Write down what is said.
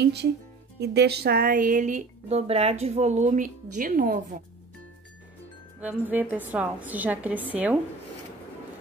E deixar ele dobrar de volume de novo. Vamos ver, pessoal, se já cresceu.